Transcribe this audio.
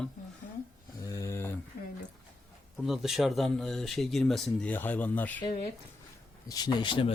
Öyle. Burada dışarıdan şey girmesin diye hayvanlar içine işlemesin.